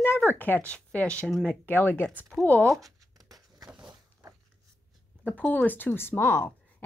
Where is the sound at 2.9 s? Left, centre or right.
Right.